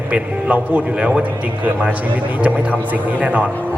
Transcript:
เป็นเราพูดอยู่แล้วว่าจริง ๆ เกิดมาชีวิตนี้จะไม่ทำสิ่งนี้แน่นอน